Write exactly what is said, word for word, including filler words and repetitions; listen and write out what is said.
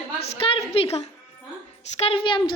Scarf बी का? Scarf बी आमचं.